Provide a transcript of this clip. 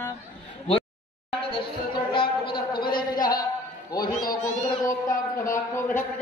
కోషితో కోపితరగోప్తా.